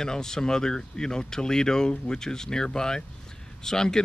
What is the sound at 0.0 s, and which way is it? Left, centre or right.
Speech, centre.